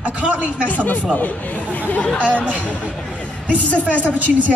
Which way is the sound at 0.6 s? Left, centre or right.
Left.